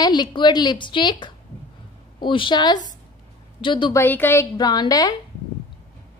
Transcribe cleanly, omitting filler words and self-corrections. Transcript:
Liquid lipstick उषाज, जो Dubai का एक ब्रांड है।